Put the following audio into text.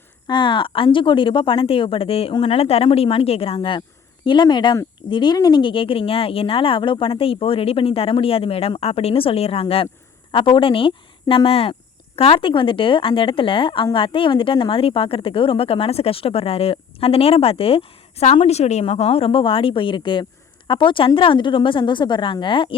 5 கோடி ரூபாய் பணம் தேவைப்படுது, உங்களால் தர முடியுமான்னு கேட்குறாங்க. இல்லை மேடம், திடீர்னு நீங்கள் கேட்குறீங்க, என்னால் அவ்வளோ பணத்தை இப்போது ரெடி பண்ணி தர முடியாது மேடம் அப்படின்னு சொல்லிடுறாங்க. அப்போ உடனே நம்ம கார்த்திக் வந்துட்டு அந்த இடத்துல அவங்க அத்தையை வந்துட்டு அந்த மாதிரி பார்க்குறதுக்கு ரொம்ப மனசு கஷ்டப்படுறாரு. அந்த நேரம் பார்த்து சாமுண்டீஸ்வரியுடைய முகம் ரொம்ப வாடி போயிருக்கு. அப்போது சந்திரா வந்துட்டு ரொம்ப சந்தோஷப்படுறாங்க.